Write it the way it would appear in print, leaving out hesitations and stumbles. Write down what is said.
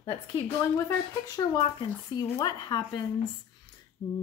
Let's keep going with our picture walk and see what happens.